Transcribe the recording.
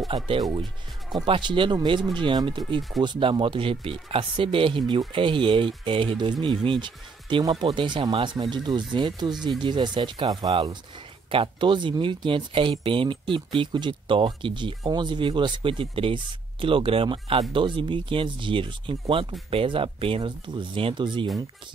Até hoje. Compartilhando o mesmo diâmetro e custo da MotoGP, a CBR 1000 RR 2020 tem uma potência máxima de 217 cavalos, 14.500 RPM e pico de torque de 11,53 kg a 12.500 giros, enquanto pesa apenas 201 kg.